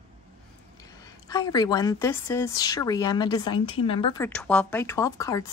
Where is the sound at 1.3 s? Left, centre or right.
Centre.